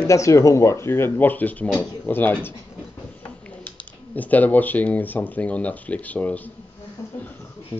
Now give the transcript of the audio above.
That's your homework. You can watch this tomorrow or tonight. Instead of watching something on Netflix or.